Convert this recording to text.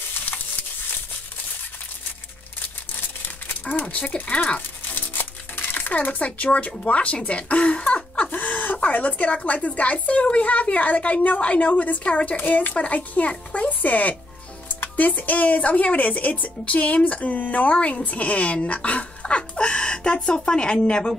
Oh, check it out. This guy looks like George Washington. All right, let's get our collector's guide. See who we have here. I know who this character is, but I can't place it. This is, oh, here it is. It's James Norrington. That's so funny. I never